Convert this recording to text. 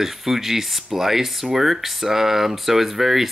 The Fuji Spliceworks. So it's very